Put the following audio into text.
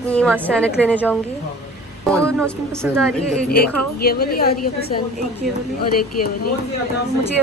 वहाँ से ऐनक लेने जाऊंगी। तो नोज़पिन पसंद आ रही है, एक दिखाओ। ये वाली आ रही है पसंद, एक ये वाली और एक ये वाली। मुझे।